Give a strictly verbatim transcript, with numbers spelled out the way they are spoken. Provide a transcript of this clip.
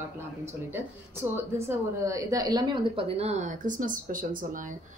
காட்டலாம் அப்படின்னு சொல்லிட்டு. ஸோ this ஒரு இதை எல்லாமே வந்து பார்த்தீங்கன்னா கிறிஸ்மஸ் ஸ்பெஷல் சொல்லலாம்.